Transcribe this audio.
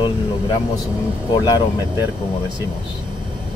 Logramos colar o meter, como decimos.